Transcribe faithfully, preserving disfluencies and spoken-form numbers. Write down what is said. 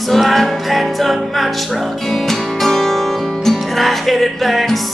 So I packed up my truck and I headed back.